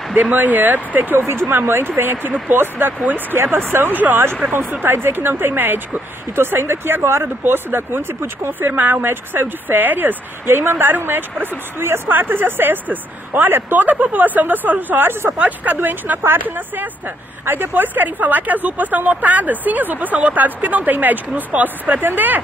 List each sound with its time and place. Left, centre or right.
0.1 s speech: right
1.2 s speech: right
8.5 s speech: right
15.3 s speech: right
15.7 s speech: right